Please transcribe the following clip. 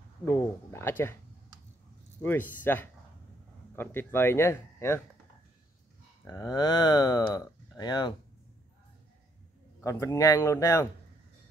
Đồ đã chưa? Ui giời, còn tuyệt vời nhá, thấy không? Đó, thấy không? Còn vân ngang luôn thấy không?